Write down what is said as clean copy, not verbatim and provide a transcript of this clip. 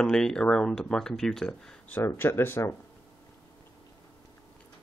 Around my computer. So check this out.